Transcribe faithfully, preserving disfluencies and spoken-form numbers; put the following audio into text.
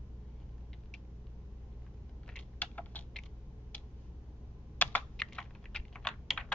(no speech)